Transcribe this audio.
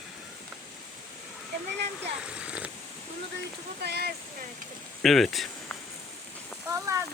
Kemal amca. Bunu da YouTube'a koyarsın artık. Evet. Vallahi.